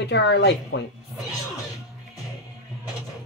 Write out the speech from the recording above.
Which are our life points.